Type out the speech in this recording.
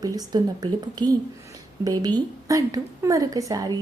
పిలుస్తున్న పిలుపుకి బేబీ అంటూ మరొకసారి.